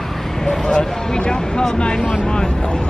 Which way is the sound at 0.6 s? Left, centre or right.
Left.